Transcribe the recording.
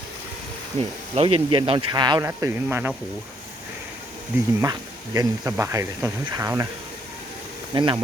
นี่แล้วเย็นๆตอนเช้านะตื่นขึ้นมานะโห ดีมาก เย็นสบายเลยตอนเช้าๆนะ แนะนำ